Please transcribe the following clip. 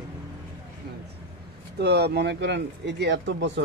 তো মনে করেন এই যে এত বছর।